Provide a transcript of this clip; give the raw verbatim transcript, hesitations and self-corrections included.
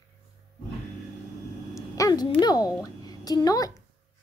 And no, do not.